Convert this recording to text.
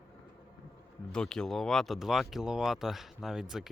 До кіловата, 2 кіловата навіть.